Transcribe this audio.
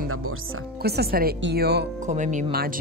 Da borsa. Questa sarei io come mi immagino.